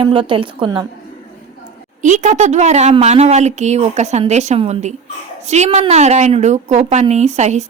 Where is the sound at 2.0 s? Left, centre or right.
Right.